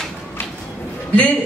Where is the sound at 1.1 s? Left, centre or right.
Left.